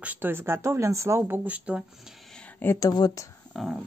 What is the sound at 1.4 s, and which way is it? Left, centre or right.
Speech, right.